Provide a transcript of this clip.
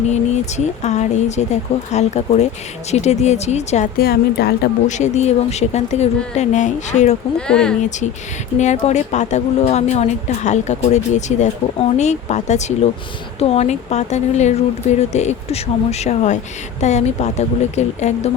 নিয়ে নিয়েছি। আর এই যে দেখো হালকা করে ছিটে দিয়েছি, যাতে আমি ডালটা বসে দিই এবং সেখান থেকে রুটটা নেয় সেই রকম করে নিয়েছি। নেওয়ার পরে পাতাগুলো আমি অনেকটা হালকা করে দিয়েছি। দেখো অনেক পাতা ছিল, তো অনেক পাতা হলে রুট বেরোতে একটু সমস্যা হয়, তাই আমি পাতাগুলোকে একদম।